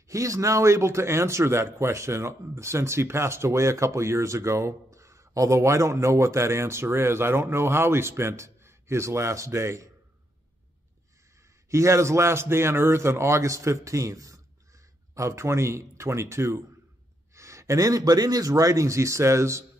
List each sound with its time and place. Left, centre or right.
0.1 s speech: right
11.7 s speech: right